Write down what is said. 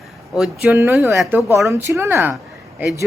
ওর জন্যই এত গরম ছিল না, এই।